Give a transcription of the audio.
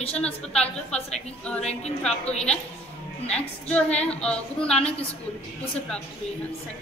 Mission अस्पताल जो first ranking प्राप्त हुई है। नेक्स्ट जो है गुरु नानक स्कूल, उसे प्राप्त हुई है।